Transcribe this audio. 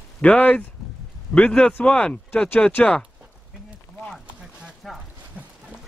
Guys, business one, cha cha cha. Business one, cha cha cha.